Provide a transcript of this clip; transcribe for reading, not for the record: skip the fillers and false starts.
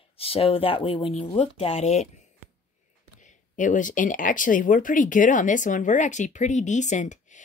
So that way when you looked at it, it was, and actually we're pretty good on this one. We're actually pretty decent.